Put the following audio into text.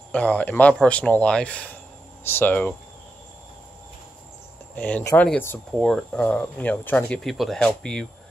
In my personal life. So, and trying to get support, trying to get people to help you.